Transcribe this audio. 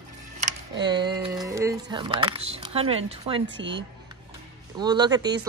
Is how much? 120. Ooh, look at these